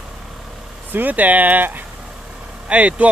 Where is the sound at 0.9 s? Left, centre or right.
Right.